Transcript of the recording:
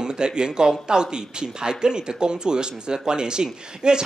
我们的员工到底品牌跟你的工作有什么的关联性？因为。